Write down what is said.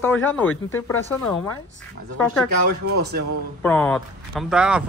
Hoje à noite, não tem pressa não, mas... Mas eu vou esticar hoje com você, eu vou... Pronto, vamos dar uma